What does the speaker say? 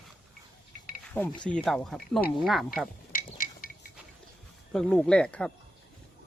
นมซีเต่าครับนมงามครับ เพิ่งลูกแรกครับ